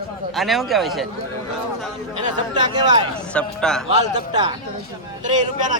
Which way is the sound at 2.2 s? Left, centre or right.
Centre.